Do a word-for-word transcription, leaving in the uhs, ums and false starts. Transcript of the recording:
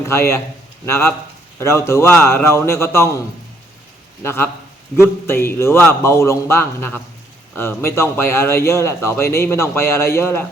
ใครอะนะครับเราถือว่าเราเนี่ยก็ต้อง นะครับยุติหรือว่าเบาลงบ้างนะครับเออไม่ต้องไปอะไรเยอะแล้วต่อไปนี้ไม่ต้องไปอะไรเยอะแล้ว